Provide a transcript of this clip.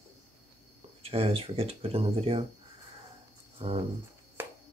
which I always forget to put in the video.